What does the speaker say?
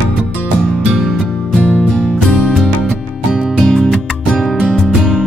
(no speech)